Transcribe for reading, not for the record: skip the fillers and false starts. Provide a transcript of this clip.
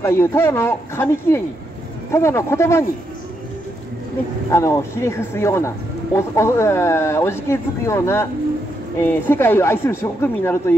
かいうただの紙切れに、ただの言葉に、ね、ひれ伏すような、おじけづくような、世界を愛する諸国民になるとい